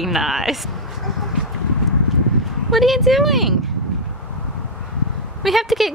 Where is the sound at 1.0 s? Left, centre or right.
Centre.